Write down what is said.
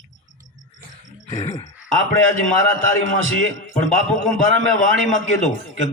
આપણે આજે મારા તારીમાં છીએ, પણ બાપુ કુંભારામે વાણીમાં કીધું કે.